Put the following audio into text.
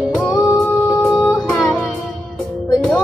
Buhay, puno.